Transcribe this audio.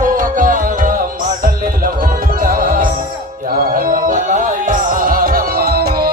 ಉಪಕಾರ ಮಾಡಲಿಲ್ಲ ಹುಚ್ಚ, ಯಾರ ಹೊಲ ಯಾರ ಮನೆ.